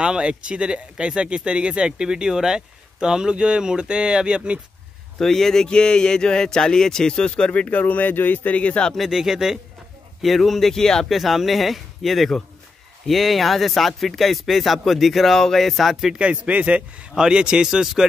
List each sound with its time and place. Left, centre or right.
0.0 s speech: centre
5.2 s speech: centre; by 7.8 s left
7.8 s speech: left
8.5 s speech: left
8.9 s speech: centre
11.1 s speech: centre
16.1 s a man's voice: right